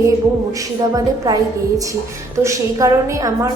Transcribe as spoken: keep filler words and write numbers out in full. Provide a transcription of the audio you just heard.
এবং মুর্শিদাবাদে প্রায় গিয়েছি, তো সেই কারণে আমার।